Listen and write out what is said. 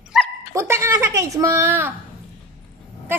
Punta ka nga sa cage mo.